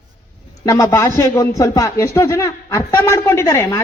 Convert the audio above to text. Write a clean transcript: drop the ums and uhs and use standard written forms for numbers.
ನಮ್ಮ ಭಾಷೆಗೆ ಒಂದ್ ಸ್ವಲ್ಪ ಎಷ್ಟೋ ಜನ ಅರ್ಥ ಮಾಡ್ಕೊಂಡಿದ್ದಾರೆ.